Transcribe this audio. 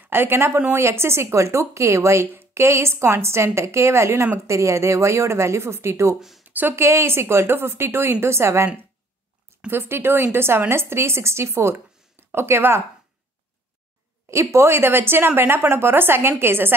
அதுக்கு என்ன பண்ணுவோம்? X is equal to ky. K is constant. K value நமக்கு தெரியாது. ஒய்யோட value 52. So k is equal to 52 into 7. 52 into 7 is 364. ஓகேவா? இப்போ இதை வச்சு நம்ம என்ன பண்ண போறோம்? Second case.